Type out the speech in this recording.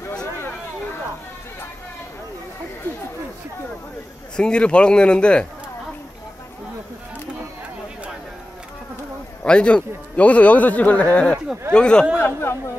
승질을 버럭 내는데. 아니, 좀 여기서 찍을래. 여기서. 안 보여, 안 보여.